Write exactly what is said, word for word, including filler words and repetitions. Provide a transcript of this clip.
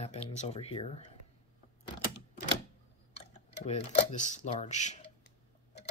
Happens over here with this large.